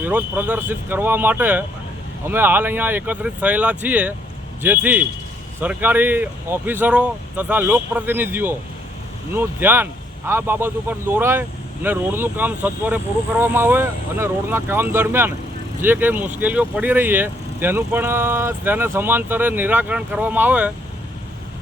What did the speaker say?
વિરોધ પ્રદર્શિત કરવા માટે અમે હાલ અહીંયા એકત્રિત થયેલા છીએ, જેથી સરકારી ઓફિસરો તથા લોકપ્રતિનિધિઓનું ધ્યાન આ બાબત ઉપર દોરાય અને રોડનું કામ સત્વરે પૂરું કરવામાં આવે અને રોડના કામ દરમિયાન જે કંઈ મુશ્કેલીઓ પડી રહી છે તેનું પણ તેને સમાંતરે નિરાકરણ કરવામાં આવે.